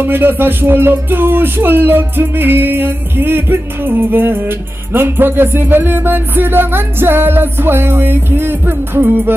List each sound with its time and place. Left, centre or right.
0.0 s music: right